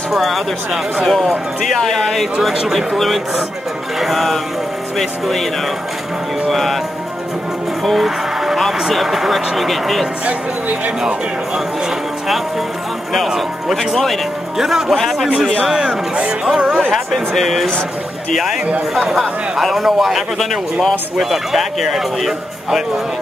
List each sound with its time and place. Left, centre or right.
0.1 s a man's voice: centre
1.8 s a man's voice: centre
6.5 s a man's voice: centre
7.8 s music: centre
8.7 s a man's voice: centre
13.7 s a man's voice: centre
14.6 s a man's voice: centre
15.7 s speech: centre
17.3 s a man's voice: centre